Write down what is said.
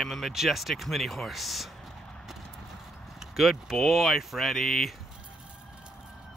I'm a majestic mini horse. Good boy, Freddy.